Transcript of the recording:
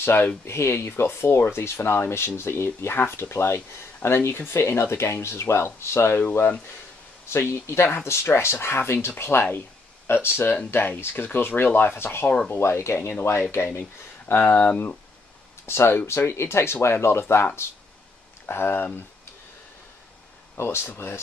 So here you've got 4 of these finale missions that you have to play, and then you can fit in other games as well. So you don't have the stress of having to play at certain days, because of course real life has a horrible way of getting in the way of gaming. So it takes away a lot of that. Oh, what's the word?